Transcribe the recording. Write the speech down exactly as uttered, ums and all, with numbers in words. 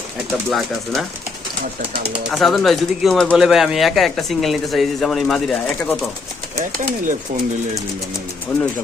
একটা ব্ল্যাক আছে না? একটা কালো আছে। আচ্ছা আদন ভাই, যদি কেউ ভাই বলে ভাই আমি একা একটা সিঙ্গেল নিতে চাই, এই যে যেমন এই মাদিরা একা কত? একা নিলে ফোন দিলে দিল। অন্য হিসাব।